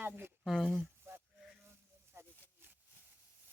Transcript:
ಹ್ಞೂ.